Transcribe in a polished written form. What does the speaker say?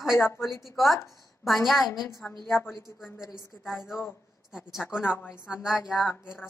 Eztabaida politikoak, baina hemen familia politikoen bereizketa edo, ez dakit, sakonagoa izan da, ja, gerra.